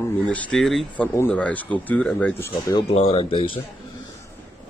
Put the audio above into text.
Ministerie van Onderwijs, Cultuur en Wetenschap. Heel belangrijk deze.